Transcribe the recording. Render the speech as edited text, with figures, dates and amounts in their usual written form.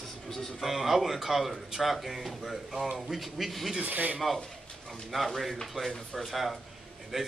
Was this a trap? I wouldn't call it a trap game, but we just came out not ready to play in the first half, and they